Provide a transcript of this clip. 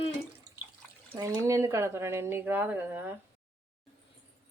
నేను నిన్ను ఎందుకు అడుగుతున్నా? నేను నీకు రాదు కదా.